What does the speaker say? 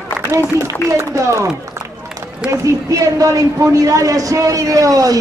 Resistiendo, resistiendo a la impunidad de ayer y de hoy.